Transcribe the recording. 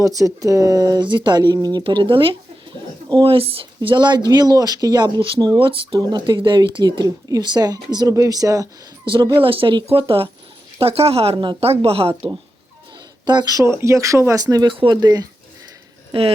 Оцет з Італії мені передали. Ось, взяла 2 ложки яблучного оцту на тих 9 літрів і все. І зробилася рікота така гарна, так багато. Так що, якщо у вас не виходить.